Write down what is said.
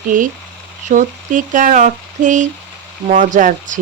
সত্যিকার অর্থেই মজার ছিল।